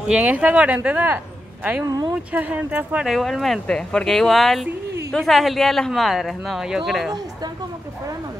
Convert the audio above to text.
Y en esta cuarentena hay mucha gente afuera igualmente, porque igual, tú sabes, el Día de las Madres, ¿no? Yo creo. Todos están como que fuera normal.